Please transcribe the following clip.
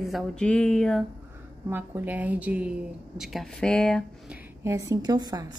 Ao dia, uma colher de café, é assim que eu faço.